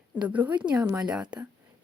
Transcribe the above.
Доброго дня, малята!